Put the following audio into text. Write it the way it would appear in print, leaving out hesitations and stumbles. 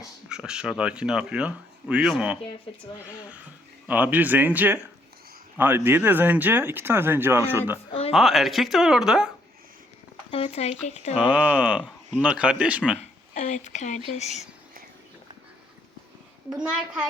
Şu aşağıdaki ne yapıyor? Uyuyor mu? Kıyafeti var, evet. Aa, bir zenci. Aa, diğeri de zenci. İki tane zenci varmış orada. Aa, erkek de var orada. Evet, erkek de var. Aa, bunlar kardeş mi? Evet, kardeş. Bunlar.